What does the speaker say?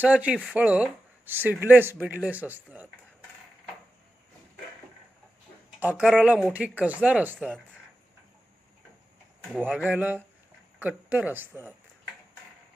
उसाची फळं सीडलेस बिडलेस असतात. आकाराला मोठी कसदार असतात. वागायला कट्टर असतात.